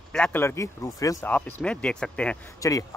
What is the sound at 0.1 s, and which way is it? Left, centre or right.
Speech, centre.